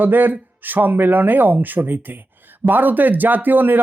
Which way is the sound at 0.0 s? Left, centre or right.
Right.